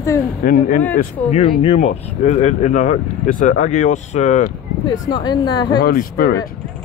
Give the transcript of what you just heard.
It's pneumos. It's a Agios. It's not in the Holy Spirit.